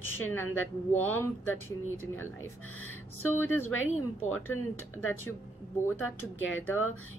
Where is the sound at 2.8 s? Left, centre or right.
Left.